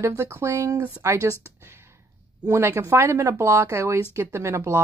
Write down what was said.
Of the clings, when I can find them in a block, I always get them in a block.